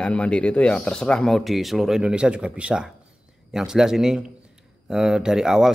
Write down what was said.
Mandiri itu ya terserah mau di seluruh Indonesia juga bisa. Yang jelas ini dari awal.